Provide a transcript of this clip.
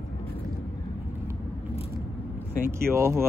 Thank you all who